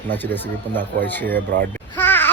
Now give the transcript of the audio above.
मटणाची recipe पण दाखवायची आहे. ब्रॉड.